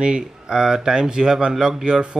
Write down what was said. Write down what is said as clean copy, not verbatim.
Many times you have unlocked your phone.